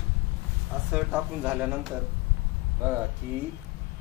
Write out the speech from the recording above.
असं टाकून झाल्यानंतर बघा की.